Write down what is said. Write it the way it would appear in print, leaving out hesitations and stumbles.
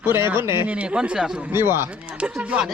ผู้ใดคนไหน นี่คนเสือสูง นี่ว่ะ สุดยอด.